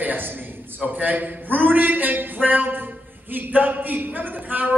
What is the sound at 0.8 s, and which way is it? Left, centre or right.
A man's voice, right.